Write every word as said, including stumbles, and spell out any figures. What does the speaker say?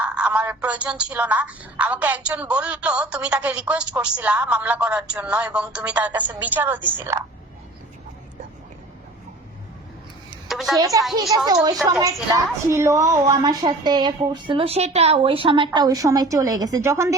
আমার প্রয়োজন ছিল না। আমাকে একজন বলল তুমি তাকে রিকোয়েস্ট করছিলা মামলা করার জন্য এবং তুমি তার কাছে বিচারও দিছিলা। তুমি তার কাছে আইনি সেটা ঠিক আছে, ওই সহযোগিতা চাইছিলা। সময়টা ছিল, ও আমার সাথে এ করছিল, সেটা ওই সময়টা ওই সময় চলে গেছে। যখন।